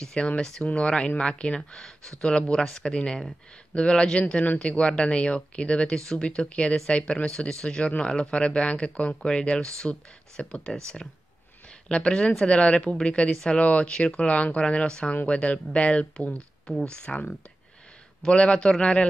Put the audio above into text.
Ci siamo messi un'ora in macchina sotto la burrasca di neve, dove la gente non ti guarda negli occhi, dove ti subito chiede se hai permesso di soggiorno e lo farebbe anche con quelli del sud se potessero. La presenza della Repubblica di Salò circolò ancora nello sangue del bel pulsante. Voleva tornare.